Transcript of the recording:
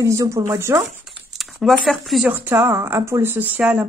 Vision pour le mois de juin. On va faire plusieurs tas, hein, un pour le social, un